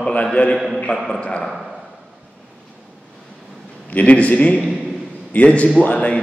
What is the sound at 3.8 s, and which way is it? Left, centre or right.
A man's voice, left.